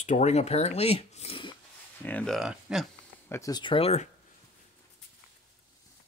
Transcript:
Storing apparently. And yeah, that's his trailer.